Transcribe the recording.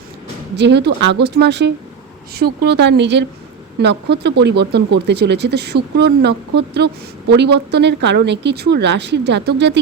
যেহেতু আগস্ট মাসে শুক্র তার নিজের নক্ষত্র পরিবর্তন করতে চলেছে, তো শুক্র নক্ষত্র পরিবর্তনের কারণে কিছু রাশির জাতক।